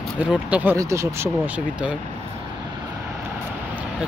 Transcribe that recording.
রোডটা পার হইতে সবসময় অসুবিধা হয়।